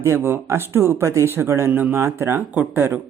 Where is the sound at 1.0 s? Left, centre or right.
Right.